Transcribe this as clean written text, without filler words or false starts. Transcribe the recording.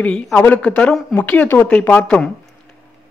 அவளுக்கு தரும் முக்கியத்துவத்தை பார்த்தும்.